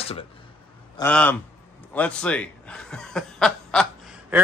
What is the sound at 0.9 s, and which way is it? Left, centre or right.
A man's voice, centre.